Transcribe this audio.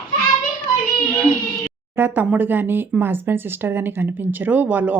తమ్ముడు కానీ మా హస్బెండ్ సిస్టర్ కానీ కనిపించరు. వాళ్ళు.